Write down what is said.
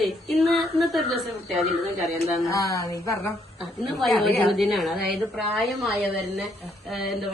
ഇന്നത്തെ ഒരു ദിവസം പ്രത്യേകത ഉണ്ട്, നിങ്ങൾക്കറിയാം എന്താന്ന്? നീ പറഞ്ഞോ. ഇന്ന് വയോജന ദിനാണ്. അതായത് പ്രായമായവരിനെ എന്താ.